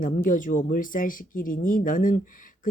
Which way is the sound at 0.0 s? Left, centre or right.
Left.